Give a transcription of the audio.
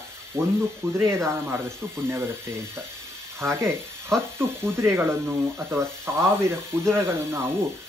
ಒಂದು ಕುದುರೆಯ ದಾನ ಮಾಡಿದಷ್ಟು ಪುಣ್ಯ ಬರುತ್ತೆ ಅಂತ. ಹಾಗೆ 10 ಕುದುರೆಗಳನ್ನು ಅಥವಾ 1000 ಕುದುರೆಗಳನ್ನು ನಾವು